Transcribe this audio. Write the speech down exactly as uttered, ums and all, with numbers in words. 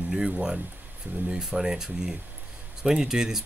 New one for the new financial year. So when you do this